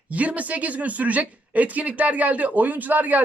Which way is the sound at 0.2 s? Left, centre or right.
Right.